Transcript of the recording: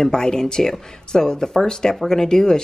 Bite into. So the first step we're going to do is